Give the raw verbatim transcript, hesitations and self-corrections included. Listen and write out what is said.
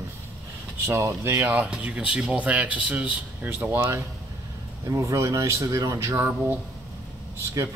So they, uh, as you can see both axes. Here's the Y. They move really nicely. They don't jarble, skip.